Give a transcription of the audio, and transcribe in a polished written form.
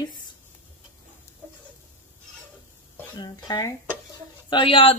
Okay. So y'all,